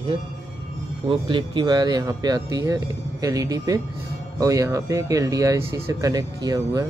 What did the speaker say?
है। वो क्लिप की वायर यहाँ पे आती है LED पे, और यहाँ पे एक LDR इसी से कनेक्ट किया हुआ है।